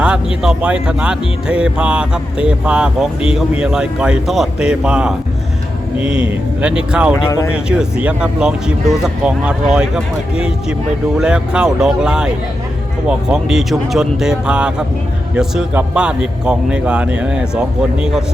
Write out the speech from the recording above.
ถานีต่อไปสถานีเทพาครับเทพาของดีเขามีอะไรไก่ทอดเทพา นี่และนี่ข้าวนี่ก็มีชื่อเสียงครับลองชิมดูสักกล่องอร่อยครับเมื่อกี้ชิมไปดูแล้วข้าวดอกลายเขาบอกของดีชุมชนเทพาครับ เดี๋ยวซื้อกลับบ้านอีกกล่องนี่กว่านี่สองคนนี้ก็